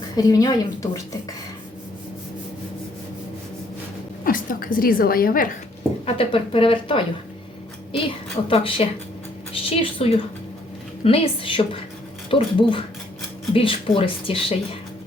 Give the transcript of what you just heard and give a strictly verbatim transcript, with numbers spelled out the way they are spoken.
Рівняємо тортик. Ось так зрізала я верх, а тепер перевертаю і отак ще щісую низ, щоб торт був більш пористіший.